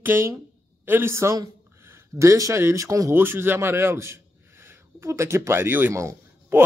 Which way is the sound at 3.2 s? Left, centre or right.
Right.